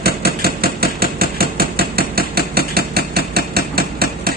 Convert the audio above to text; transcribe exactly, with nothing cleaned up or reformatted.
(no speech)